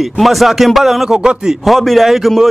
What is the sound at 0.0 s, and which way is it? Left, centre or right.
A man's voice, centre.